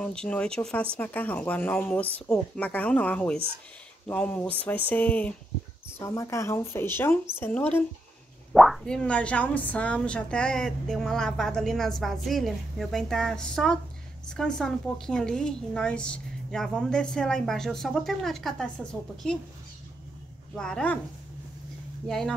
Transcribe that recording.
De noite eu faço macarrão. Agora no almoço... Oh, macarrão não, arroz. No almoço vai ser só macarrão, feijão, cenoura. Primo, nós já almoçamos, já até dei uma lavada ali nas vasilhas. Meu bem tá só descansando um pouquinho ali e nós já vamos descer lá embaixo. Eu só vou terminar de catar essas roupas aqui do arame. E aí nós